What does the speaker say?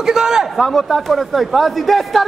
Gore! Samo tako nastavi, pazi, desna.